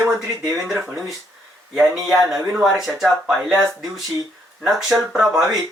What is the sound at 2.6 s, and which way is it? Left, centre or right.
Speech, centre.